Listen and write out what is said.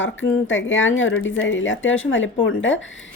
ആർക്കും തികയാഞ്ഞ ഒരു ഡിസൈനില്ല, അത്യാവശ്യം വലിപ്പമുണ്ട്.